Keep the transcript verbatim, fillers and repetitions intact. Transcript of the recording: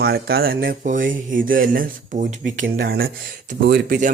മറക്കാതെ തന്നെ പോയി ഇതെല്ലാം പൂരിപ്പിക്കേണ്ടതാണ്. ഇത് പൂരിപ്പിച്ചാൽ.